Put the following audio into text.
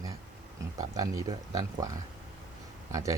นะปรับด้านนี้ด้วยด้านขวา อาจจะ